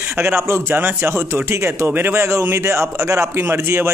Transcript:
अगर आप लोग जाना चाहो तो, ठीक है। तो मेरे भाई अगर उम्मीद है आप, अगर आपकी मर्जी है भाई।